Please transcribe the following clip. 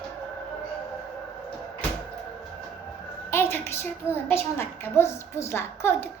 Evet arkadaşlar, bunu 5-10 dakika buzluğa koyduk.